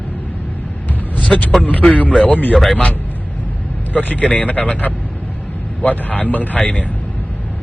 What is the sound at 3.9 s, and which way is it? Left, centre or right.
Speech, left.